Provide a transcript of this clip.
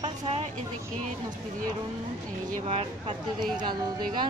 Pasa es de que nos pidieron llevar paté de hígado de ganso.